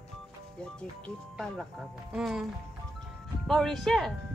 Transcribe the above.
Yate kiba lagabo. Pahurishe?